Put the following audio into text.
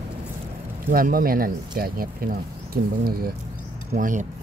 ว่าบ่แม่นนั่นแจกเห็ดพี่น้อง จิ้มเบิ่งซื่อ หัวเห็ด